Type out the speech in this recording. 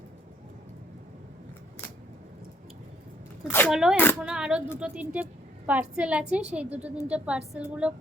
তো চলো, এখনও আরও দুটো তিনটে পার্সেল আছে, সেই দুটো তিনটে পার্সেলগুলো।